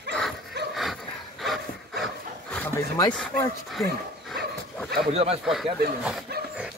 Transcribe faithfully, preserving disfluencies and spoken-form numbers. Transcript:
Talvez o mais forte que tem. A mordida mais forte que é a dele, né?